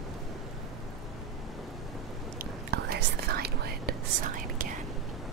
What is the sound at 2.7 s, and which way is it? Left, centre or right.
Whispering, right.